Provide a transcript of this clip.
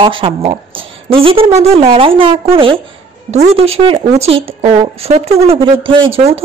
অসাম্য। নিজেদের মধ্যে লড়াই না করে দুই দেশের উচিত ও শত্রুগুলোর বিরুদ্ধে যৌথ।